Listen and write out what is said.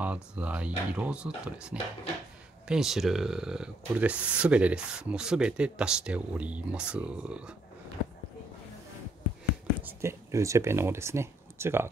アーズアイローズウッドですね。ペンシル、これで全てです。もう全て出しております。そして、ルージュペのですね。こっちが